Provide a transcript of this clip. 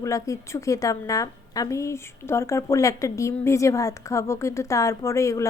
এগুলা কিচ্ছু খেতাম না। আমি দরকার পড়লে একটা ডিম ভেজে ভাত খাবো, কিন্তু তারপরে এগুলো।